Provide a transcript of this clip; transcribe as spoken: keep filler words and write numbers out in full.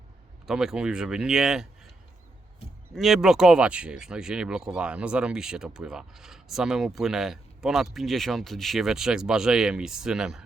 Tomek mówił, żeby nie, nie blokować się już. No i się nie blokowałem. No zarąbiście to pływa. Samemu płynę ponad pięćdziesiąt, dzisiaj we trzech z Barzejem i z synem.